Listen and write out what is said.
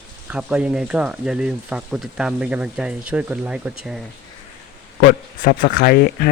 ครับก็ยังไงก็อย่าลืมฝากกดติดตามเป็นกำลังใจช่วยกดไลค์กดแชร์ กด Subscribe ให้